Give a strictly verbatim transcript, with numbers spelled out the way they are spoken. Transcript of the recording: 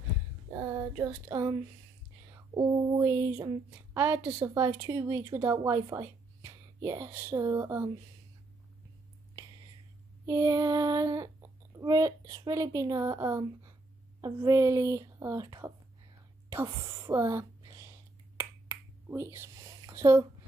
Uh, just, um, always, um, I had to survive two weeks without Wi-Fi. Yeah, so, um, yeah, re- it's really been a, um, a really, uh, tough, tough, uh, weeks. So.